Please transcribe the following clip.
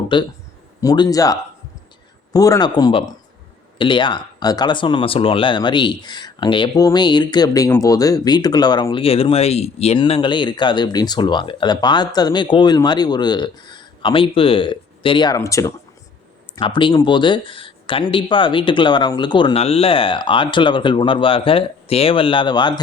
போட்டு முடிஞ்சால் பூரண கும்பம் இல்லையா, அது கலசம் நம்ம சொல்லுவோம்ல, அந்த மாதிரி அங்கே எப்போவுமே இருக்குது. அப்படிங்கும்போது வீட்டுக்குள்ளே வரவங்களுக்கு எதிர்மறை எண்ணங்களே இருக்காது அப்படின்னு சொல்லுவாங்க. அதை பார்த்ததுமே கோவில் மாதிரி ஒரு அமைப்பு தெரிய ஆரம்பிச்சிடும். அப்படிங்கும்போது கண்டிப்பாக வீட்டுக்குள்ளே வரவங்களுக்கு ஒரு நல்ல ஆற்றல் அவர்கள் உணர்வாக, தேவையில்லாத வார்த்தை.